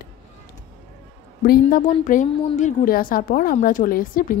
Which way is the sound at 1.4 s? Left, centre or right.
Left.